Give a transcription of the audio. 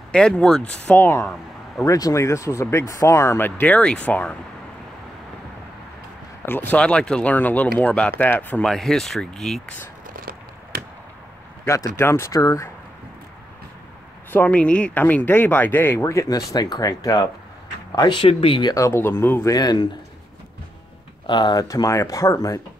Edwards Farm. Originally, this was a big farm, a dairy farm. So I'd like to learn a little more about that from my history geeks. Got the dumpster. So, I mean, day by day, we're getting this thing cranked up. I should be able to move in to my apartment.